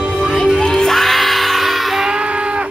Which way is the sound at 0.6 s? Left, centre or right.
Centre.